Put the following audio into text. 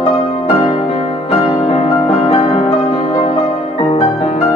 (no speech)